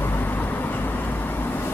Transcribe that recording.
(no speech)